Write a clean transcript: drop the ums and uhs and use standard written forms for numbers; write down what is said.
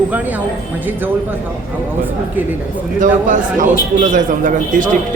दोघांनी म्हणजे जवळपास हाऊसफुल केलेलं आहे. सुनील जवळपास हाऊसफुलच आहे समजा, कारण 30 तिकीट.